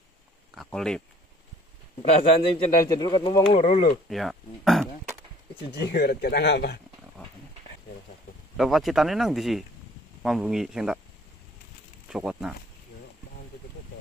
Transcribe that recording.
Kakolip. Perasaan sing cendal-cendul ketemu wong loro lho. Ya. Siji urat kata ngapa? Lah pacitane nang ndi sih? Mambungi sing tak cokotna.